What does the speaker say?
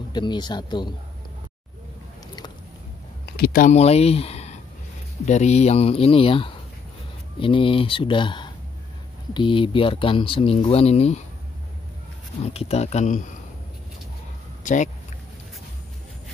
Demi satu. Kita mulai dari yang ini ya. Ini sudah dibiarkan semingguan ini. Nah, kita akan cek.